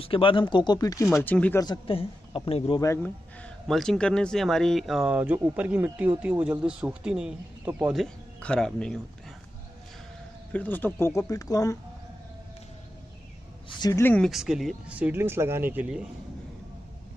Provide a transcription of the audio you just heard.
उसके बाद हम कोकोपीट की मल्चिंग भी कर सकते हैं अपने ग्रो बैग में। मल्चिंग करने से हमारी जो ऊपर की मिट्टी होती है वो जल्दी सूखती नहीं है, तो पौधे ख़राब नहीं होते हैं। फिर दोस्तों कोकोपीट को हम सीडलिंग मिक्स के लिए, सीडलिंग्स लगाने के लिए।